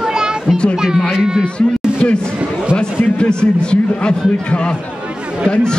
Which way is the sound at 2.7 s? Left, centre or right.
Left.